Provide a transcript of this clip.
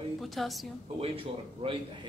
بوتاسيوم. هو يمشي ورا الكلورايد.